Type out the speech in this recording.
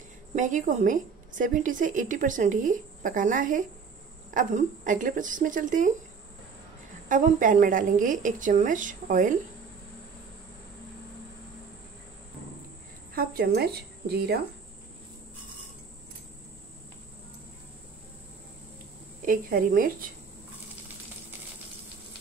Maggi को हमें 70 से 80% ही पकाना है। अब हम अगले प्रोसेस में चलते हैं। अब हम पैन में डालेंगे 1 चम्मच ऑयल, हाफ चम्मच जीरा, एक हरी मिर्च।